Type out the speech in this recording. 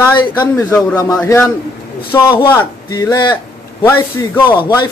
Kan Mizoram ah hian so what ti le why she go why.